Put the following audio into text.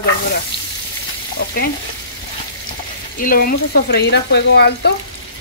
Verduras, ok. Y lo vamos a sofreír a fuego alto.